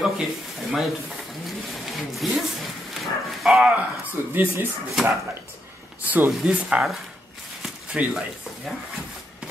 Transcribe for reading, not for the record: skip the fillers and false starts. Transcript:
Okay, I managed to find it. Here it is. So this is the third light. So these are three lights, yeah.